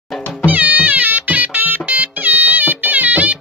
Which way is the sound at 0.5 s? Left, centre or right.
Right.